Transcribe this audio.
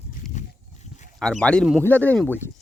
আর বাড়ির মহিলাদের আমি বলছি।